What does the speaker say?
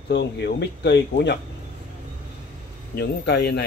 Thương hiệu Mickey của Nhật. Những cây này.